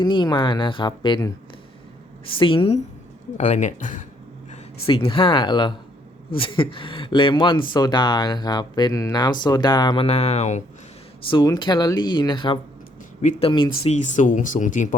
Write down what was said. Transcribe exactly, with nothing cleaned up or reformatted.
นี่มานะครับเป็น สิง อะไรเนี่ย สิงห้าเหรอ เลมอนโซดานะครับ เป็นน้ำโซดามะนาว ศูนย์แคลอรี่นะครับ วิตามินซีสูงสูงจริงปะ